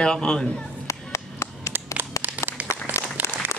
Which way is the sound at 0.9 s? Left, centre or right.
Left.